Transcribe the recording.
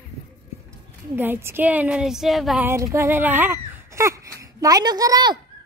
Guys के होइन रहेछ, भाइहरू गरेर भाइ नगराऊ।